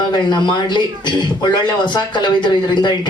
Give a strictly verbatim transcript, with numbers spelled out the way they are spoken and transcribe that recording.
ಸಿನಿಮಾಗಳನ್ನ ಮಾಡಲಿ. ಒಳ್ಳೊಳ್ಳೆ ಹೊಸ ಕಲಾವಿದರು ಇದರಿಂದ.